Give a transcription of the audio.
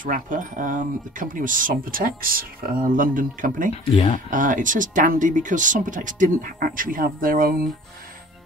Wrapper. The company was Sompotex, a London company. Yeah. It says Dandy because Sompotex didn't actually have their own